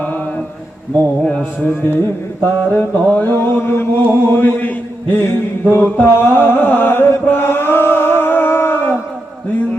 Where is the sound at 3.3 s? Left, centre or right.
Left.